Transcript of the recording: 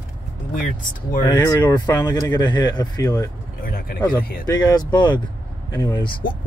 Weird words. All right, here we go. We're finally going to get a hit. I feel it. We're not going to get a hit. That was a big ass bug. Anyways.